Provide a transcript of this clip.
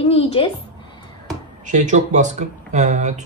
Deneyeceğiz. Şey çok baskın.